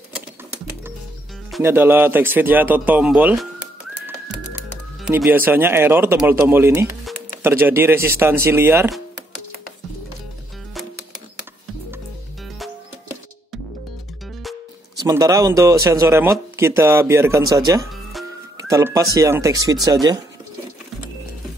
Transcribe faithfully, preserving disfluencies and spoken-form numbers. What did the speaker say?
Ini adalah text switch ya, atau tombol. Ini biasanya error tombol-tombol ini, terjadi resistansi liar. Sementara untuk sensor remote kita biarkan saja. Kita lepas yang text switch saja.